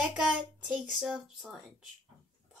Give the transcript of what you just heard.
Becca Takes a Plunge.